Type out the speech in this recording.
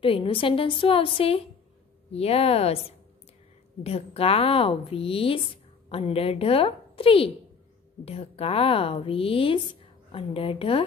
તો એનું સેન્ટેન્સ શું આવશે? Yes, the cow is under the tree. The cow is under the